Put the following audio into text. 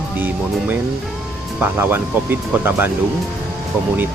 Di Monumen Pahlawan Covid Kota Bandung, komunitas.